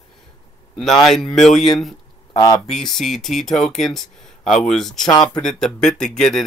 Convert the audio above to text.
9 million BCT tokens. I was chomping at the bit to get it.